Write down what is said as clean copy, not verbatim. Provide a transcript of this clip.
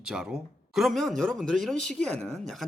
진짜로? 그러면 여러분들 이런 시기에는 약간